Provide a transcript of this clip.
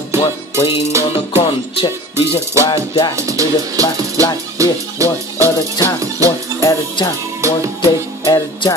One waiting on the corner, check reason why I die. Living my life, yeah, one at a time, one at a time, one day at a time.